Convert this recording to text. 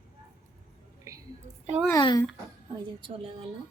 ওই যে চলে গেল।